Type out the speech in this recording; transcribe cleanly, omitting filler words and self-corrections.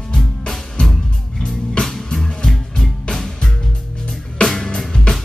(no speech)